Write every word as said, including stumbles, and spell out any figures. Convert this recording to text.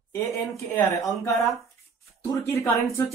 A N K R Ankara. তুর্কির currency হচ্ছে।